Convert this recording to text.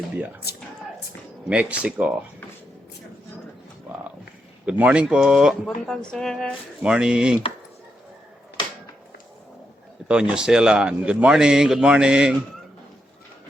Bolivia. Mexico. Wow. Good morning po. Buntag, sir. Morning. Ito, New Zealand. Good morning, good morning.